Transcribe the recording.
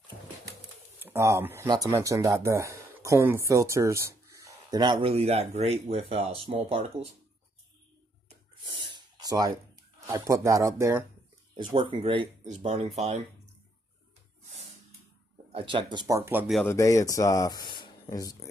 Not to mention that the cone filters, they're not really that great with small particles. So I put that up there. It's working great. It's burning fine. I checked the spark plug the other day. It's